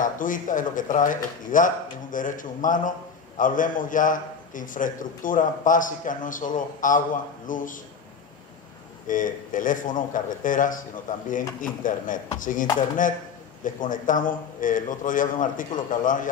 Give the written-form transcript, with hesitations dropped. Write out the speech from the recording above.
Gratuita es lo que trae equidad, es un derecho humano. Hablemos ya que infraestructura básica no es solo agua, luz, teléfono, carreteras, sino también internet. Sin internet desconectamos. El otro día vi un artículo que hablaban ya.